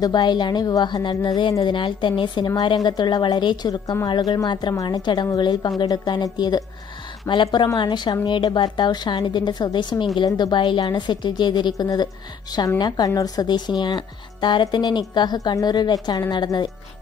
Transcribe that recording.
ദുബായിലാണ് വിവാഹം നടന്നത് എന്നതിനാൽ തന്നെ സിനിമാ രംഗത്തുള്ള വളരെ ചുരുക്കം ആളുകൾ മാത്രമാണ് ചടങ്ങുകളിൽ പങ്കെടുക്കാനെത്തിയത്. മലപ്പുറമാണ് ഷംനയുടെ ഭർത്താവ് ഷാനിദിന്റെ സ്വദേശമെങ്കിലും ദുബായിലാണ് സെറ്റിൽ ചെയ്തിരിക്കുന്നത്. ഷംന കണ്ണൂർ സ്വദേശിനിയാണ്. താരത്തിന്റെ നിക്കാഹ് കണ്ണൂരിൽ വെച്ചാണ് നടന്നത്.